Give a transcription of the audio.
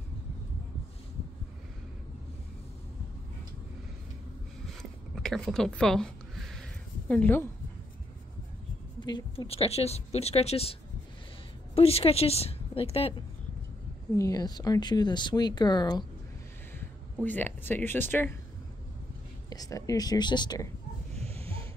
Careful, don't fall. Hello. Boot scratches, booty scratches, booty scratches, like that. Yes, aren't you the sweet girl? Who's that? Is that your sister? Yes, that is your sister.